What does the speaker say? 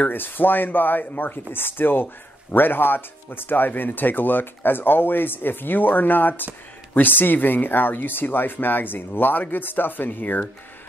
Is flying by. The market is still red hot. Let's dive in and take a look. As always, if you are not receiving our UC Life magazine, a lot of good stuff in here.